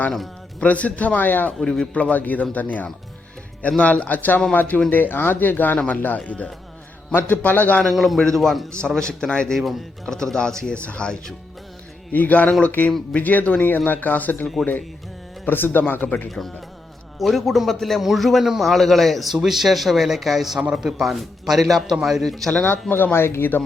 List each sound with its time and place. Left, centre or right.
0.6 s speech: left
1.6 s speech: centre
7.1 s speech: left
7.9 s a man's voice: centre
9.0 s a man's voice: centre
9.6 s a man's voice: centre
10.2 s a man's voice: centre
12.1 s speech: left
15.4 s speech: left
16.0 s speech: left
17.2 s a man's voice: centre
23.1 s speech: left